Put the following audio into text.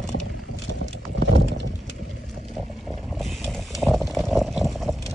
(no speech)